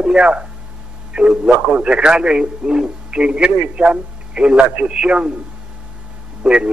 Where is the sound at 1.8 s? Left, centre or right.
Centre.